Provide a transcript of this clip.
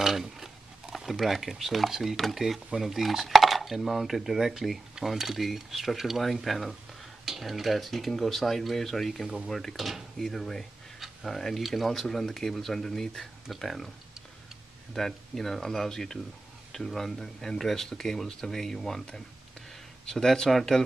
the bracket. So you can take one of these and mount it directly onto the structured wiring panel, and that's, you can go sideways or you can go vertical, either way. And you can also run the cables underneath the panel. That allows you to run and dress the cables the way you want them. So that's our telephone.